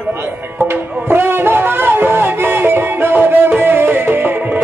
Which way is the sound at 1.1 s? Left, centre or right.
Right.